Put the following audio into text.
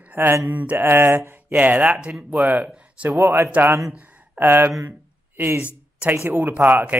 And yeah, that didn't work. So what I've done is take it all apart again.